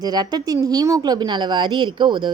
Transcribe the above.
இது ரத்தத்தின் ஹீமோகுளோபின் அளவை அதிகரிக்க உதவுது.